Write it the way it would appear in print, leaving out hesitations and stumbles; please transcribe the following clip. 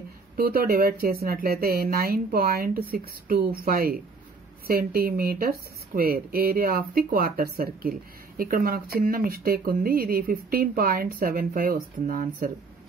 2తో డివైడ్ చేసినట్లయితే 9.625 centimetres square area of the quarter circle. ఇక్కడ మనకు చిన్న మిస్టేక్ ఉంది, ఇది 15.75 వస్తుంది ఆన్సర్.